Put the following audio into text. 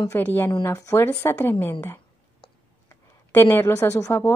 Conferían una fuerza tremenda. Tenerlos a su favor.